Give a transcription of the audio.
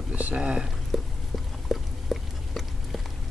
This out.